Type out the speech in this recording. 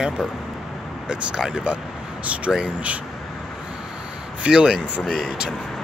Camper. It's kind of a strange feeling for me to